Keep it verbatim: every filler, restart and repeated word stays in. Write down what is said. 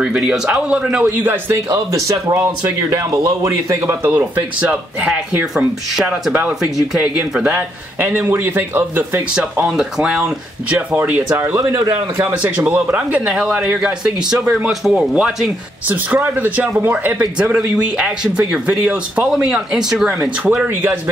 Videos. I would love to know what you guys think of the Seth Rollins figure down below. What do you think about the little fix-up hack here from shout out to Balor Figs U K again for that. And then what do you think of the fix-up on the clown Jeff Hardy attire? Let me know down in the comment section below. But I'm getting the hell out of here, guys. Thank you so very much for watching. Subscribe to the channel for more epic W W E action figure videos. Follow me on Instagram and Twitter. You guys have been